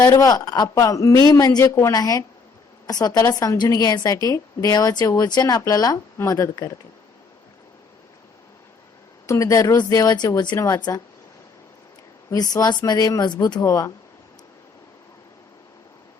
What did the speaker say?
सर्व आपण मी म्हणजे कोण आहे स्वतःला समजून घ्यायसाठी देवाचे वचन आपल्याला मदत करते. तुम्ही दररोज देवाचे वचन वाचा, विश्वासमध्ये मजबूत व्हा.